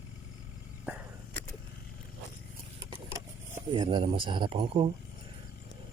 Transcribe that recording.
Yan na naman sa harapan ko.